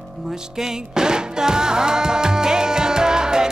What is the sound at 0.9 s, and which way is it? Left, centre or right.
Music, right.